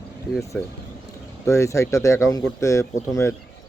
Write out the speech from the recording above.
ঠিক আছে। তো এই সাইটটাতে অ্যাকাউন্ট করতে প্রথমে